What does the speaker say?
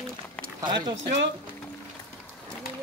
Attention.